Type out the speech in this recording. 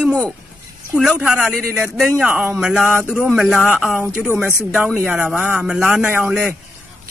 မို့ခုလှုပ်ထားတာလေးတွေလည်းသိမ်းရအောင်မလာသူတို့မလာအောင်ကျတို့မဆူတောင်းနေရတာပါ။မလာနိုင်အောင်လဲ။